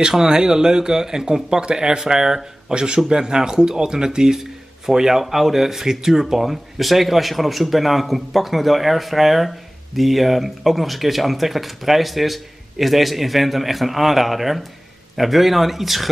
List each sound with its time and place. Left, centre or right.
0.1 s speech: centre